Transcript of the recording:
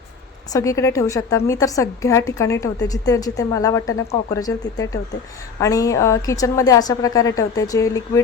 सगळीकडे ठेवू शकता. मी तर सगळ्या ठिकाणी ठेवते, जिथे जिथे मला वाटतं ना कॉक्रोच येईल तिथे ठेवते. आणि किचनमध्ये अशा प्रकारे ठेवते, जे लिक्विड.